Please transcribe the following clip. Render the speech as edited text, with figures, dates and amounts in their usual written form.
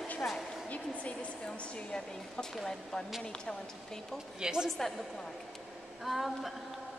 Track. You can see this film studio being populated by many talented people. Yes. What does that look like?